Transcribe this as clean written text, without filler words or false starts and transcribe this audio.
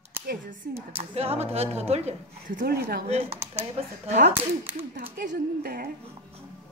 깨졌습니다. 벌써. 그거 한번 더 돌려. 더 돌리라고요? 네, 더 해봤어. 더. 다 지금 다 깨졌는데.